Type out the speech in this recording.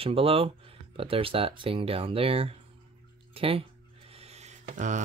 Below, but there's that thing down there. Okay.